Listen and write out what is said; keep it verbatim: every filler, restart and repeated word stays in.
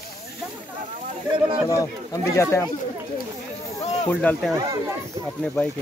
चलो हम भी जाते हैं, फूल डालते हैं अपने भाई के।